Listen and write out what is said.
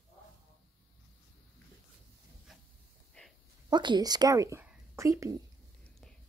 Rocky is scary, creepy.